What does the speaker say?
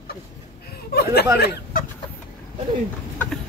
Ano pare? Ano yun?